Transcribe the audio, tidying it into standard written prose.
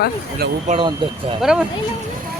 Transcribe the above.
એટલે ઉપાડવાનું તો જ થાય. બરાબર.